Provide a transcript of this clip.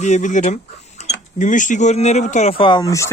Diyebilirim. Gümüş ligorinleri bu tarafa almıştık.